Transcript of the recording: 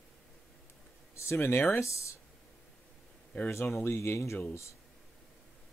Simoneris, Arizona League Angels.